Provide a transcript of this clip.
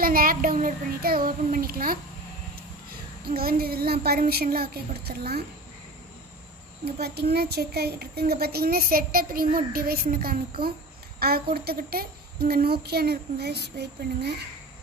அந்த app download பண்ணிவிட்டு அதை ஓப்பன் பண்ணிக்கலாம். இங்கே வந்து இதெல்லாம் பர்மிஷன்லாம் ஓகே கொடுத்துடலாம். இங்கே பார்த்தீங்கன்னா செக் ஆகிட்டு இருக்கு. இங்கே பார்த்தீங்கன்னா செட்டப் ரிமோட் டிவைஸ்னு காமிக்கும். அதை கொடுத்துக்கிட்டு இங்கே நோக்கியான்னு இருக்குங்க. வெயிட் பண்ணுங்கள்.